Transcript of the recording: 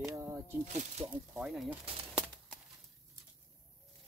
Chinh phục chỗ ống khói này nhá.